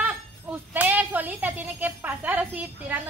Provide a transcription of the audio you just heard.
Usted solita tiene que pasar así tirando.